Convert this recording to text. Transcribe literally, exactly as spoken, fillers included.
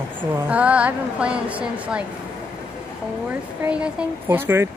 Uh, I've been playing since like fourth grade, I think. Fourth yeah. grade?